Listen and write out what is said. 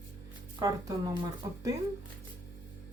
Карта номер 1.